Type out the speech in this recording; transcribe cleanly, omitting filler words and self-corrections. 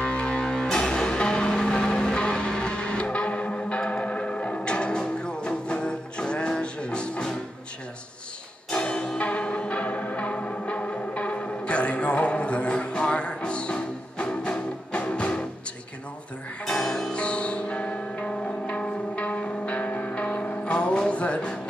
Took all the treasures from chests, cutting all their hearts, taking all their hats, all that.